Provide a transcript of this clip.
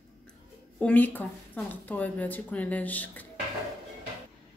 وميكا تنغطوها بها، تيكون على هذا الشكل.